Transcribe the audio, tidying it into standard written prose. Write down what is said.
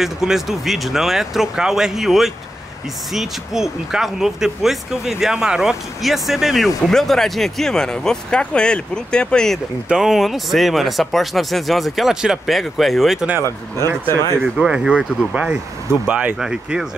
No começo do vídeo, não é trocar o R8, e sim, tipo, um carro novo depois que eu vender a Amarok e a CB1000. O meu douradinho aqui, mano, eu vou ficar com ele por um tempo ainda. Então, eu não sei, mano, essa Porsche 911 aqui, ela tira pega com o R8, né? Ela anda até mais. Como é que você apelidou R8 Dubai? Dubai. Da riqueza?